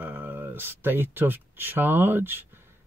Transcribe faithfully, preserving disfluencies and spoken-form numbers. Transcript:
state of charge.